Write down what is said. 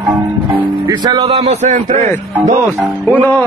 Y se lo damos en 3, 2, 1.